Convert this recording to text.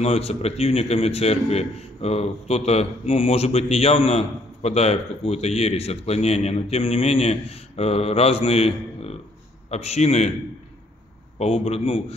Становятся противниками церкви, кто-то, ну, может быть, не явно впадая в какую-то ересь, отклонение, но тем не менее разные общины по образу, ну,